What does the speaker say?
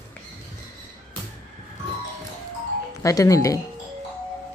പറ്റുന്നില്ലേ?